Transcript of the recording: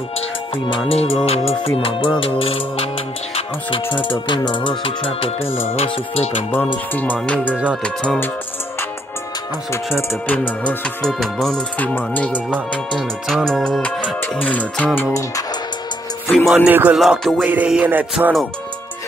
Free my nigga, free my brother. I'm so trapped up in the hustle, trapped up in the hustle, flipping bundles, free my niggas out the tunnels. I'm so trapped up in the hustle, flipping bundles, free my niggas locked up in the tunnel, in the tunnel. Free my nigga locked away, they in that tunnel.